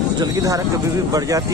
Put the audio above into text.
जल की धारा कभी भी बढ़ जाती।